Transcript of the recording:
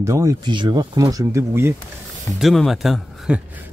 Et puis je vais voir comment je vais me débrouiller demain matin.